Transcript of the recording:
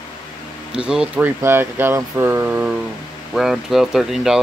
This little 3-pack, I got them for around $12, $13.